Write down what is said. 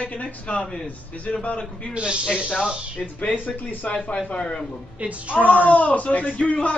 An XCOM is? Is it about a computer that's X'd out? It's basically sci-fi Fire Emblem. It's Tron. Oh, so it's like Yu Yu.